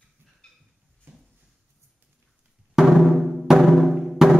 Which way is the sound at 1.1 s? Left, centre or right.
Right.